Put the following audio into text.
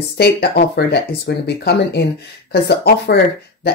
Take the offer that is going to be coming in, because the offer that